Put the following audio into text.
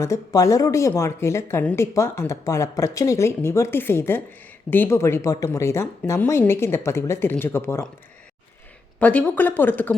அது பலருடைய வாழ்க்கையில் கண்டிப்பாக அந்த பல பிரச்சனைகளை நிவர்த்தி செய்த தீப வழிபாட்டு முறை தான் நம்ம இன்றைக்கி இந்த பதிவில் தெரிஞ்சுக்க போகிறோம். பதிவுக்குள்ளே போகிறதுக்கு